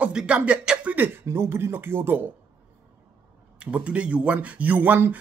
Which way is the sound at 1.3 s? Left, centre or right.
Right.